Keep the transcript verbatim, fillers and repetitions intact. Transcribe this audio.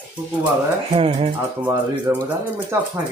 শুক্রবারে হ্যাঁ হ্যাঁ আর তোমার ঈদের মধ্যে আর এমনি চাপ থাকে।